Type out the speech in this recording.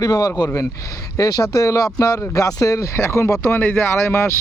ব্যবহার করবেন। এর সাথে হলো আপনার গাছের এখন বর্তমানে এই যে 2.5 মাস।